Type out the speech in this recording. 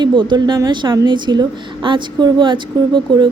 বোতলটা আমার সামনে ছিল, আজ করব আজ করব করে।